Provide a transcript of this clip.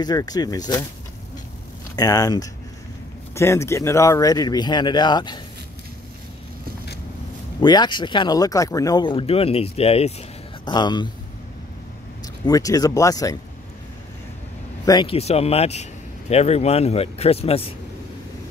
Excuse me, sir. And Ken's getting it all ready to be handed out. We actually kind of look like we know what we're doing these days, which is a blessing. Thank you so much to everyone who at Christmas